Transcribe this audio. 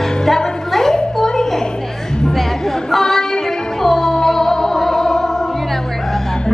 That was late 48. I recall. You're not worried about that.